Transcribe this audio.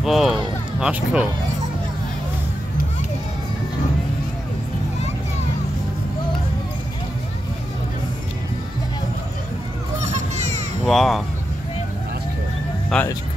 Whoa, that's cool. Wow. That's cool. That is cool.